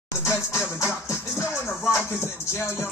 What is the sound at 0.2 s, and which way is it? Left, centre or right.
Music, left.